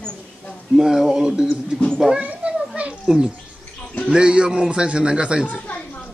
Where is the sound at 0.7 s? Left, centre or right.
Centre.